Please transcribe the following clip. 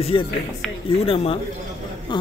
7 y una más.